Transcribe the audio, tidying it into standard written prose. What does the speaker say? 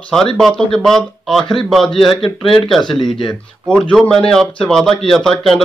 सारी बातों के बाद आखिरी बात यह है कि ट्रेड कैसे ली जाए, और जो मैंने आपसे वादा किया था कैंडल।